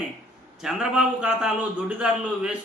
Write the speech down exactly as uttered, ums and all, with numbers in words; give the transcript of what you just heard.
చంద్రబాబు ఖాతాలో దొడ్డిదారులు వేసు.